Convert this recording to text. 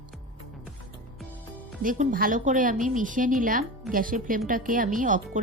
দেখুন, ভালো করে আমি মিশিয়ে নিলাম। গ্যাসের ফ্লেমটাকে আমি অফ করে।